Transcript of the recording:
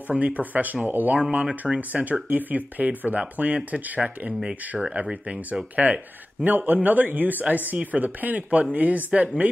From the Professional Alarm Monitoring Center if you've paid for that plan to check and make sure everything's okay. Now, another use I see for the panic button is that maybe